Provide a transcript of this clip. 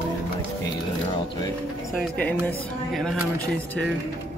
Can't use anywhere else, right? So he's getting this, getting a ham and cheese too.